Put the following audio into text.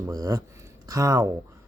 มอ ข้าว